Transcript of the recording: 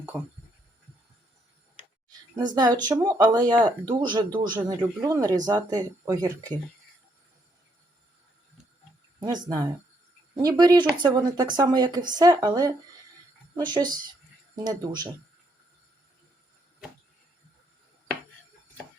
Не знаю чому, але я дуже-дуже не люблю нарізати огірки. Не знаю. Ніби ріжуться вони так само, як і все, але ну, щось не дуже.